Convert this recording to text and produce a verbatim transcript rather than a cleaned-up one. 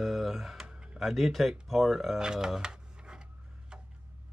Uh, I did take part uh,